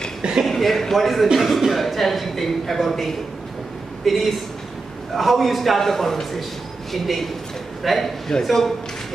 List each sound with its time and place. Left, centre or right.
0.2 s a sound: centre
0.5 s a man's voice: centre
8.3 s a man's voice: centre